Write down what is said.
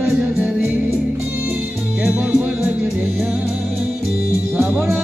Yo te di que por fuerza mi niña, sabor.